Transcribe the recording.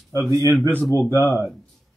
of the invisible God.